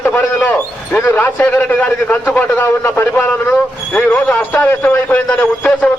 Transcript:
పరిధిలో ఇది రాజశేఖర రెడ్డి గారికి కంచుకోటగా ఉన్న పరిపాలనను ఈ రోజు అష్టావ్యస్తం అయిపోయిందనే ఉద్దేశం.